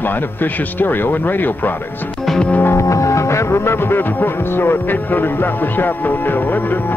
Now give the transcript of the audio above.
Line of Fisher stereo and radio products. And remember, there's a Portland store at 830 Flatbush Avenue near Linden.